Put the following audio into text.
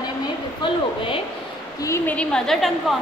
में विफल हो गए कि मेरी मदर टंग कौन।